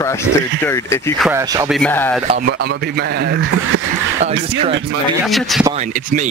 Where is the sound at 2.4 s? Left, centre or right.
Right.